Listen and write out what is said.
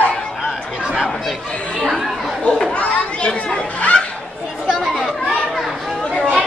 All right, it's happening. He's coming at me.